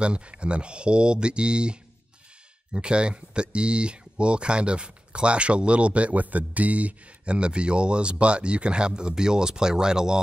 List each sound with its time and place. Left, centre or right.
0.0 s speech: right